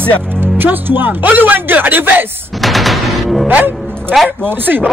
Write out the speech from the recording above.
See am. Just one. Only one girl, I dey vex. Eh? Eh? See, Baba.